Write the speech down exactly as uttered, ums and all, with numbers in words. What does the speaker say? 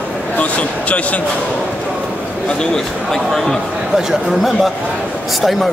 Nice one, Jason. As always, thank you very much. Pleasure. And remember, stay mobile.